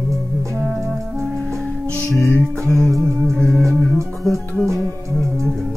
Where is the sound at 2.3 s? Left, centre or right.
Centre.